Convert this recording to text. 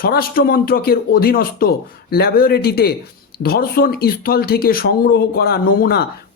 স্বরাষ্ট্রমন্ত্রকের অধীনস্থ ল্যাবরেটরিতে ধর্ষণ স্থল থেকে সংগ্রহ করা নমুনা।